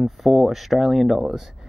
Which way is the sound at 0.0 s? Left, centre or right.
Centre.